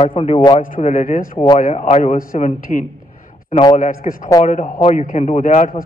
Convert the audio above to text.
iPhone device to the latest version iOS 17. So now let's get started how you can do that.